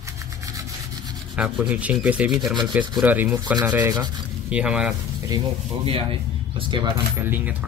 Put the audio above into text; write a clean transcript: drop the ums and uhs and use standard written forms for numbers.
आपको heat sink पे से भी थर्मल पेस्ट पूरा रिमूव करना रहेगा। ये हमारा रिमूव हो गया है। उसके बाद हम कर लेंगे थोड़ा।